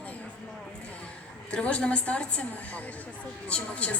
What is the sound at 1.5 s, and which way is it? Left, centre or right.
A woman's voice, left.